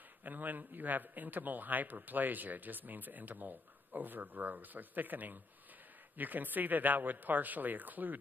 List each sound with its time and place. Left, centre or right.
0.2 s a man's voice: right